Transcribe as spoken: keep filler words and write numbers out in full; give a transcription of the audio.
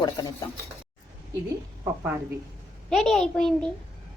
ఉడకనిద్దాం. ఇది పప్పారిది రెడీ అయిపోయింది.